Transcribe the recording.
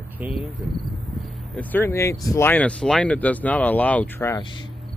Canes, and it certainly ain't Salina. Salina does not allow trash.